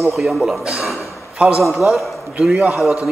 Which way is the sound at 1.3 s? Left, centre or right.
Centre.